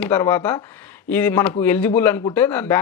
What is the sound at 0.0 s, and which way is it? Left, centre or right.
Speech, centre.